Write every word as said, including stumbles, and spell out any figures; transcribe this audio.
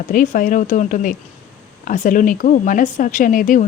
Fire అవుతూ ఉంటుంది. అసలు నీకు మనస్సాక్షి అనేది.